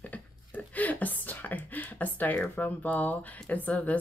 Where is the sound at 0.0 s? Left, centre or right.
Left.